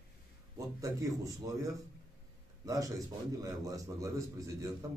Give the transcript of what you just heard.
Вот в таких условиях наша исполнительная власть во главе с президентом.